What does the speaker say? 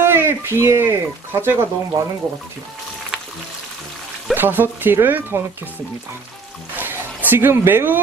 비해 가재가 너무 많은 것 같아요. 5티를 더 넣겠습니다. 지금 매운